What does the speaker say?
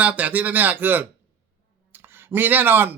นะแต่ที่แน่ๆคือ มีแน่นอน